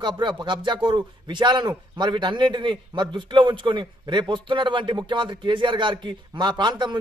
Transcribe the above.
కబ్జాకోరు విషయాలను మరి వీటన్నింటినీ మరి దృష్టిలో ఉంచుకొని రేపు వస్తున్నటువంటి ముఖ్యమంత్రి కేసీఆర్ గారికి మా ప్రాంతం.